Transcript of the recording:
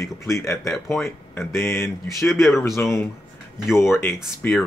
Complete at that point, and then you should be able to resume your experience.